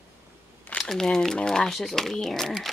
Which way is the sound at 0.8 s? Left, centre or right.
Centre.